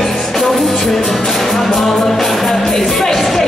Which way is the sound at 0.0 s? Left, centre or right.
Centre.